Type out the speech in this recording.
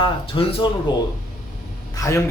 전선으로 다 연결.